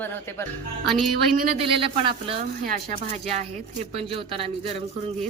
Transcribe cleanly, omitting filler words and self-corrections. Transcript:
बनवते बरं. आणि वहिनीनं दिलेलं पण आपलं हे अशा भाज्या आहेत, हे पण जेवताना मी गरम करून घेईन.